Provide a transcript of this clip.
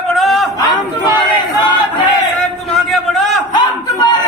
बढ़ो, हम तुम्हारे साथ हैं। साहब, तुम आगे बढ़ो, हम तुम्हारे।